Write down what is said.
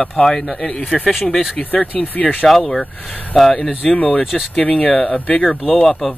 Up high. If you're fishing basically 13 feet or shallower in the zoom mode, it's just giving a bigger blow up of